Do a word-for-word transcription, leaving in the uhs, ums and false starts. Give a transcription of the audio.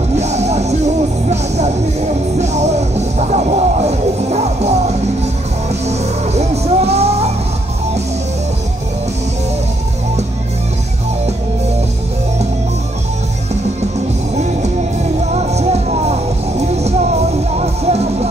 Я хочу стать одним целым с тобой, с тобой. Еще! Свети ярче, еще ярче.